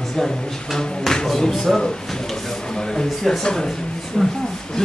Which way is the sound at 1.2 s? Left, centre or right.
Centre.